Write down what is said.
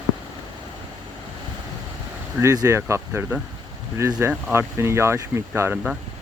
Rize'ye kaptırdı. Rize, Artvin'in yağış miktarında.